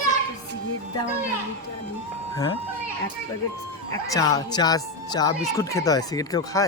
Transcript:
Cigarette দাও না মিতালি। হ্যাঁ। এক প্যাকেট। চা চা চা বিস্কুট খেতে হয়, সিগারেট কেউ খায়?